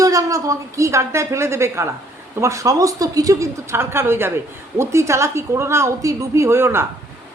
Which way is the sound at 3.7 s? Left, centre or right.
Right.